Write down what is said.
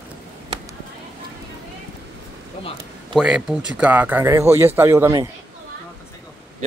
Toma. Pues puchica, cangrejo, y está viejo también. No, está seco.